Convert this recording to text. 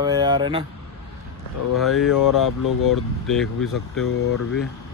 यार, है ना। तो भाई और आप लोग और देख भी सकते हो और भी।